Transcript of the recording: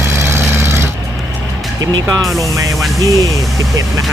คลิปนี้ก็ลงในวันที่ 11 นะครั